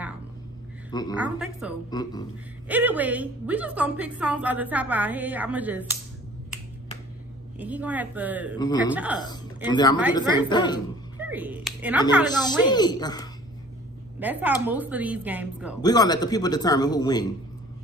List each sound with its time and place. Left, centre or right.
1.1 s a woman's voice: centre
1.9 s speech: centre
2.7 s a woman's voice: centre
7.5 s a woman's voice: centre
8.5 s speech: centre
8.9 s a woman's voice: centre
9.7 s speech: centre
11.1 s speech: centre
12.3 s speech: centre
14.2 s a woman's voice: centre
15.8 s speech: centre